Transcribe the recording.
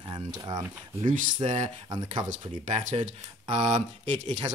And loose there, and the cover's pretty battered. It has